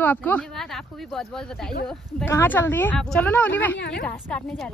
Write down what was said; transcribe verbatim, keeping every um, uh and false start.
आपको। धन्यवाद, आपको भी बहुत बहुत बधाई हो। कहाँ चल रही है? चलो ना होली में। घास काटने जा।